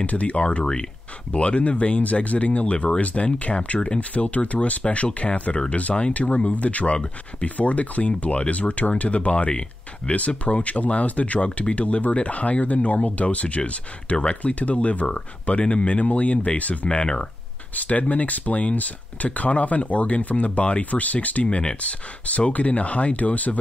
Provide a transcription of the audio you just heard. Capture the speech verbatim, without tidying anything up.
Into the artery. Blood in the veins exiting the liver is then captured and filtered through a special catheter designed to remove the drug before the cleaned blood is returned to the body. This approach allows the drug to be delivered at higher than normal dosages directly to the liver, but in a minimally invasive manner. Stedman explains, to cut off an organ from the body for sixty minutes, soak it in a high dose of